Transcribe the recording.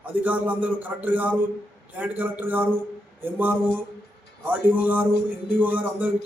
అధికారులందరూ, కలెక్టర్ గారు, joint collector గారు, ఎంఆర్ఓ, ఆర్డీఓ గారు, ఎండిఓ గారు అందరూ.